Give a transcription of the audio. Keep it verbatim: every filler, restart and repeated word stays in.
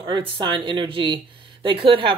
Earth sign energy. They could have